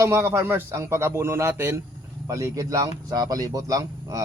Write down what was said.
Mga ka-farmers, ang pag-abono natin, paligid lang, sa palibot lang.